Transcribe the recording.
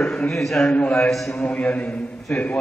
孔敬先生用来形容园林最多。